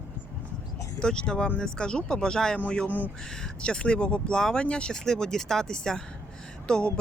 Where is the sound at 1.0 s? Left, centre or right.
Centre.